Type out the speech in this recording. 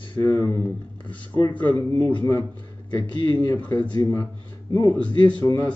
Сколько нужно, какие необходимо. Ну, здесь у нас.